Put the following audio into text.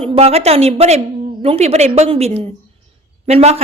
บอกกับเจ้านี่บ่ได้หลวงพี่บ่ได้เบิ่งบิลแม่นบ่ค